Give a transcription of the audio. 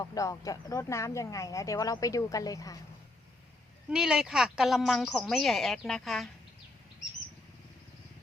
อกดอกจะรดน้ำยังไงนะเดี๋ยวเราไปดูกันเลยค่ะ นี่เลยค่ะกะละมังของแม่ใหญ่แอ๊กนะคะ